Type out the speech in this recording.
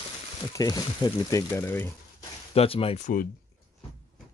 Okay, let me take that away. That's my food.